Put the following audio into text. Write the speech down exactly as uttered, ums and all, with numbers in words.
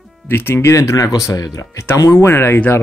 Distinguir entre una cosa y otra. Está muy buena la guitarra.